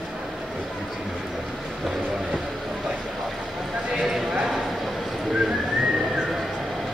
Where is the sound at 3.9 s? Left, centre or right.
Right.